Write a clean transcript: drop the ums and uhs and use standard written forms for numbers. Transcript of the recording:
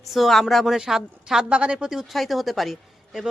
So আমরা মনে ছাদ বাগানের প্রতি উৎসাহিত হতে পারি। এবং।